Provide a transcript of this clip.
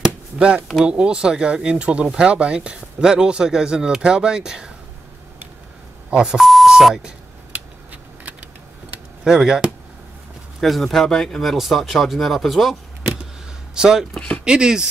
That will also go into a little power bank. That also goes into the power bank. Oh, for sake. There we go. Goes in the power bank, and that'll start charging that up as well. So it is.